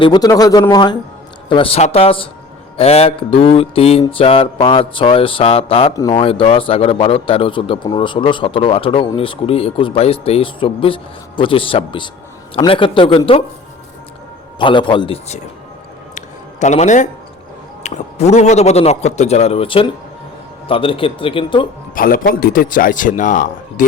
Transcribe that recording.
রেবতী নক্ষত্রে জন্ম হয়, তবে 27, 1 2 3 4 5 6 7 8 9 10 11 12 13 14 15 16 17 18 19 20 21 22 23 24 25 26 আপনার ক্ষেত্রেও কিন্তু ভালো ফল দিচ্ছে। তার মানে পূর্ব ভাদ্রপদ নক্ষত্রে যারা রয়েছেন তাদের ক্ষেত্রে কিন্তু ভালো ফল দিতে চাইছে না।